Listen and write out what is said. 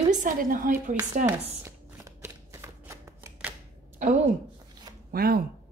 Who is sat in the High Priestess? Oh, wow.